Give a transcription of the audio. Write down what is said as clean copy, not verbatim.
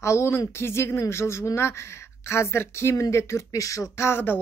Ал оның кезегінің жылжуына қазір кемінде 4-5 жыл тағы да.